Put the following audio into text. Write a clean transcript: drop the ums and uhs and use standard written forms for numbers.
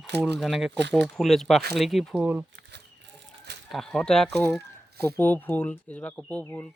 ফুল, যেনেকৈ কপৌ ফুল, এজোপা শালিকী ফুল, কাষতে আকৌ কপৌ ফুল, এজোপা কপৌ ফুল।